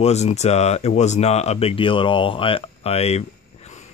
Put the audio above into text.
It was not a big deal at all. I